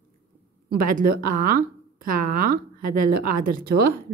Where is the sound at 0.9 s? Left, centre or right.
Right.